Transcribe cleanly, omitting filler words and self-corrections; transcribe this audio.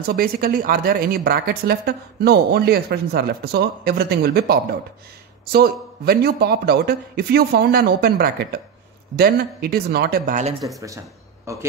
So basically, are there any brackets left? No, only expressions are left. So everything will be popped out. So when you popped out, if you found an open bracket, then it is not a balanced expression. Okay.